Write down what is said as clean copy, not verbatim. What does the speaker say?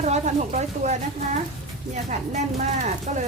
1,600 ตัวนะคะ เนี่ยค่ะแน่นมากก็เลย